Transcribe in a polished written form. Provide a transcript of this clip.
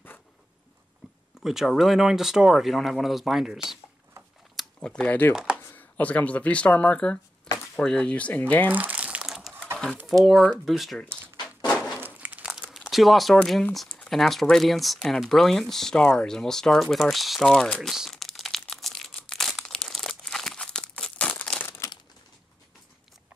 which are really annoying to store if you don't have one of those binders. Luckily I do. Also comes with a V-Star marker for your use in-game, and 4 boosters. 2 Lost Origins, an Astral Radiance, and a Brilliant Stars. And we'll start with our stars.